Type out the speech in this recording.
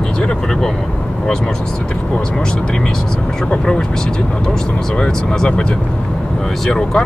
Неделю по-любому, по возможности 3, по возможности 3 месяца. Хочу попробовать посидеть на том, что называется на Западе Zero.